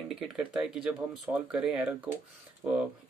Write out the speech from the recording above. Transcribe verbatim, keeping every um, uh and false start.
Indicate करता है कि जब हम सॉल्व करें एरर को।